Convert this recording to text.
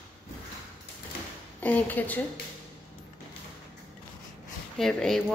And kitchen. We have a